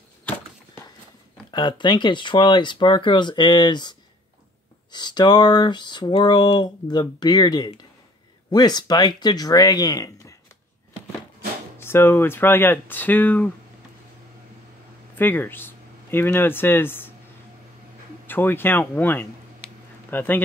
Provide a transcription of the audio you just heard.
I think it's Twilight Sparkles as Starswirl the Bearded with Spike the Dragon. So it's probably got two figures, even though it says toy count one. But I think